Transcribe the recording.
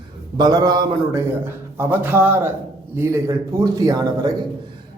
பலராமனுடைய அவதார லீலைகள் பூர்த்தியான பிறகு.